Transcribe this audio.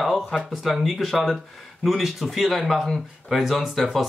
Auch, hat bislang nie geschadet. Nur nicht zu viel reinmachen, weil sonst der